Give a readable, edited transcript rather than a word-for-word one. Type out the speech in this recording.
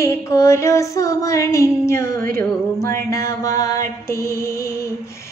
കൊലുസുമണിഞ്ഞൊരു മണവാട്ടി.